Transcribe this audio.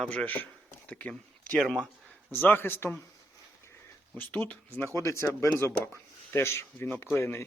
Вже ж таким термозахистом. Ось тут знаходиться бензобак. Теж він обклеєний.